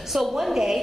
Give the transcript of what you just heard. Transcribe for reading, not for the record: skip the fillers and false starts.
So one day,